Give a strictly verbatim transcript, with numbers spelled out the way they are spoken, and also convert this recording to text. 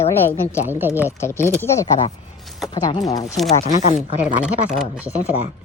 원래 있는 게 아닌데 위에 저기 비닐이 찢어질까봐 포장을 했네요. 이 친구가 장난감 거래를 많이 해봐서 역시 센스가.